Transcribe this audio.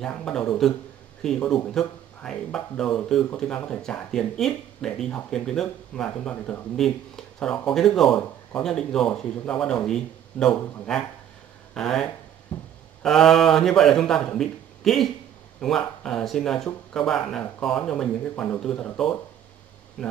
Hãng bắt đầu đầu tư. Khi có đủ kiến thức hãy bắt đầu đầu tư, có chúng ta có thể trả tiền ít để đi học thêm kiến thức và chúng ta để tự học thông tin. Sau đó có kiến thức rồi, có nhận định rồi thì chúng ta bắt đầu gì? Đầu tư khoản khác. Đấy. Như vậy là chúng ta phải chuẩn bị kỹ, đúng không ạ? Xin chúc các bạn có cho mình những cái khoản đầu tư thật là tốt.